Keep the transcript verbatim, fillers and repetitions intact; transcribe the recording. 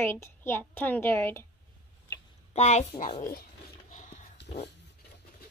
Yeah, thundered. Guys, now we.